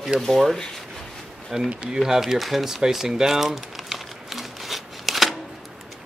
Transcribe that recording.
Your board, and you have your pins facing down.